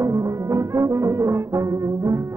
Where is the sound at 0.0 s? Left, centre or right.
Right.